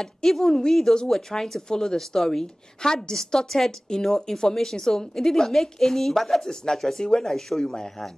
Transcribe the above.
Even we, those who were trying to follow the story, had distorted information. So it didn't make any. But that is natural. See, when I show you my hand,